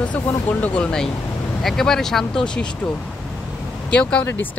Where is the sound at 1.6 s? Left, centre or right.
Centre.